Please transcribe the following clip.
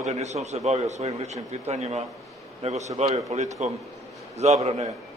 Ovde nisam se bavio svojim ličnim pitanjima, nego se bavio politikom zabrane.